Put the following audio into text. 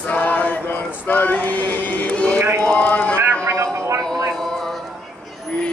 Gonna study Okay, Senator, bring up the warning, please.